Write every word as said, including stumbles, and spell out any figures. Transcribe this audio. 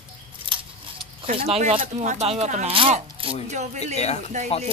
ឃើញដៃវត្តដៃវឌ្ឍនា យកវាលាយមួយដី។